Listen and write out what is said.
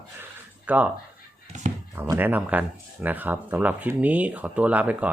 ก็ เอามาแนะนำกันนะครับสำหรับคลิปนี้ขอตัวลาไปก่อน